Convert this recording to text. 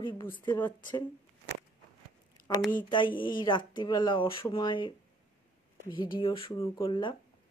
বুঝতে পারছেন। আমি তাই এই রাত্রিবেলা অসময়ে ভিডিও শুরু করলাম।